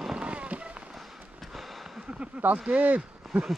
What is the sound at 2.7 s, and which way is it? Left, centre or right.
Speech, right.